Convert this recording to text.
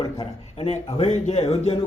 પણ ખરા. અને હવે જે અયોધ્યાનું